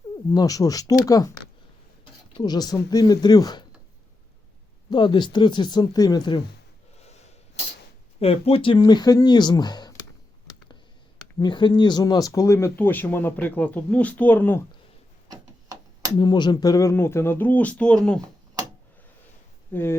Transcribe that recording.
Нашого штока. Тоже сантиметрів, да, десь 30 сантиметрів. Потім механізм. Механізм у нас, коли ми точимо, наприклад, одну сторону, ми можемо перевернути на другу сторону.